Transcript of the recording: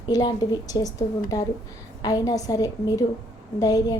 ఇలాంటివి చేస్తూ ఉంటారు. అయినా సరే మీరు ధైర్యం.